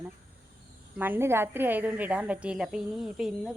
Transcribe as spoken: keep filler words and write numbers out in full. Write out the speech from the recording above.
മണ്ണ് രാത്രി ആയതുകൊണ്ട് ഇടാൻ പറ്റിയില്ല. അപ്പോൾ ഇനി ഇപ്പം ഇന്ന്.